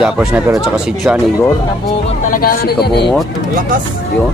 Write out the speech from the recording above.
Japer Sniper at saka si Johnny Gore. Kabungot talaga. Si Kabungot. Lakas. Yun.